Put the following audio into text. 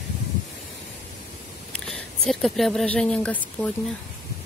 Церковь Преображения Господня.